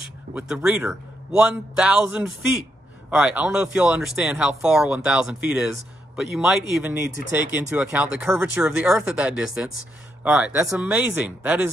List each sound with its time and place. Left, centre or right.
0.3 s speech: centre